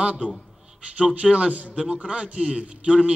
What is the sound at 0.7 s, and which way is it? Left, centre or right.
A man's voice, right.